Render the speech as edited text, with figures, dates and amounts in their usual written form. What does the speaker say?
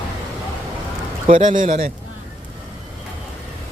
เปิดได้เลยเหรอเนี่ย?